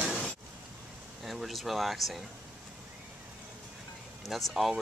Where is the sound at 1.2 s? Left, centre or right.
Centre.